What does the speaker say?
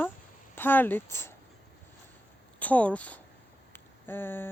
Perlit, torf,